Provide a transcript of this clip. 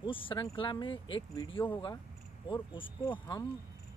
उस श्रृंखला में एक वीडियो होगा और उसको हम